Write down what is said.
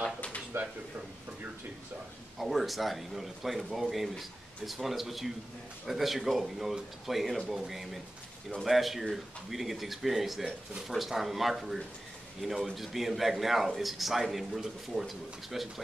The perspective from your team side. Oh, we're excited. You know, to play in a bowl game is fun. That's your goal, you know, to play in a bowl game. And, you know, last year we didn't get to experience that for the first time in my career. You know, just being back now, it's exciting, and we're looking forward to it, especially playing.